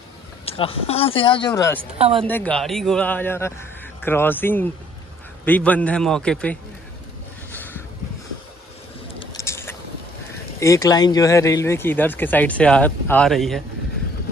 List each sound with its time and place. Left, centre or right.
0.5 s speech: centre
1.8 s a woman's voice: centre
2.2 s a man's voice: centre
7.5 s vehicle: centre
9.3 s vehicle: centre
10.6 s speech: centre